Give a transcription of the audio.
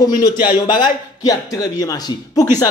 Kominote a yon bagay ki ap trè byen mache. Poukisa?